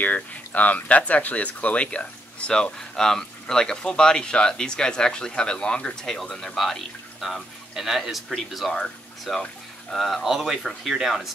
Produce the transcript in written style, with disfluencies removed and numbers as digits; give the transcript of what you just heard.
Here, that's actually his cloaca. So for like a full body shot, these guys actually have a longer tail than their body, and that is pretty bizarre. So all the way from here down is